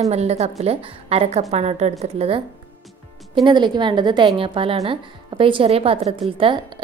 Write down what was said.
ml കപ്പിൽ അര കപ്പാണ് കേട്ടോ എടുത്തിട്ടുള്ളത്. പിന്നെ അതിലേക്ക് വേണ്ടത് തേങ്ങാപ്പാലാണ്. അപ്പോൾ ഈ ചെറിയ പാത്രത്തിലത്തെ